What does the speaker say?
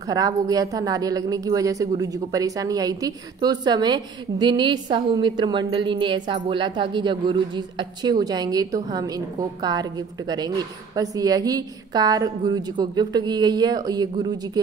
खराब हो गया था, नारियल लगने की वजह से गुरुजी को परेशानी आई थी। तो उस समय दिनेश साहू मित्र मंडली ने ऐसा बोला था कि जब गुरुजी अच्छे हो जाएंगे तो हम इनको कार गिफ्ट करेंगे। बस यही कार गुरुजी को गिफ्ट की गई है और ये गुरुजी के।